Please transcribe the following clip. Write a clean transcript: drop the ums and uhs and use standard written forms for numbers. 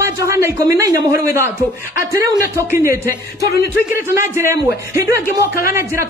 Johana 14 mũhari wa 3 atĩ rĩu nĩ tũkinyĩte, tondũ nĩ tũingĩrĩte na njĩra ĩmwe. Hĩndĩ ĩyo ĩngĩ mokaga na njĩra.